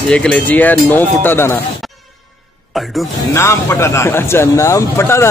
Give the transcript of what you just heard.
ये कलेजी है 9 फुटा दाना। नाम पटा दाना। अच्छा, नाम पटा।